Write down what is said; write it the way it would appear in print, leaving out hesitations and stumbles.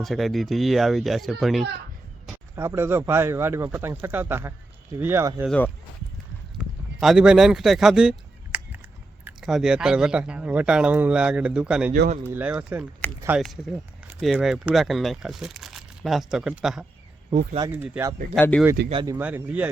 સકાઈ દીધી, એ આવી જાય છે ભણી. આપણે જો ભાઈ વાડીમાં પતંગ સકાવતા હા, વિયાવા છે. જો આદિભાઈ નાન ખટાઈ ખાધી ખાધી. અત્યારે વટાણા હું આગળ દુકાને ગયો ને એ લાવ્યો છે ને, એ ખાય છે. જો એ ભાઈ પૂરા કરી નાખ્યા છે. નાસ્તો કરતા હા, ભૂખ લાગી ગઈ હતી. આપણે ગાડી હોય તે ગાડી મારીને લઈ આવી.